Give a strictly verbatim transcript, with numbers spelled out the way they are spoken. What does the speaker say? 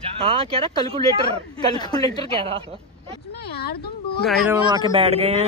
हाँ कह रहा कैलकुलेटर, कैलकुलेटर कह रहा। यार तुम गाइस हम आके बैठ गए हैं।